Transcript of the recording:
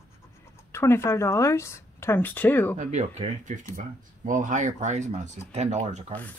$25 times 2. That'd be okay. $50. Well, higher prize amounts, $10 a card.